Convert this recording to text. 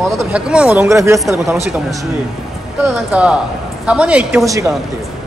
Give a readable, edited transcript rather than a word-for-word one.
例えば100万をどんぐらい増やすかでも楽しいと思うし、ただなんかたまには行ってほしいかなっていう。